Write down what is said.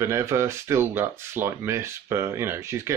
Vaneva, still that slight miss, but you know, she's